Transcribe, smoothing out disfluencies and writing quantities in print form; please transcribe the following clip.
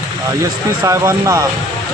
SP साहेबांना.